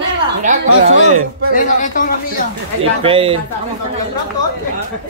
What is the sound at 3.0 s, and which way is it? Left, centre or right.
Speech, centre.